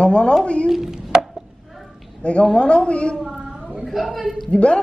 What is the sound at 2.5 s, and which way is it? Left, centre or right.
Speech, left.